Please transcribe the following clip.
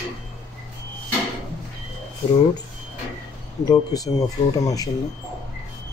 Fruit, दो किस्म का फ्रूट है माशाल्लाह।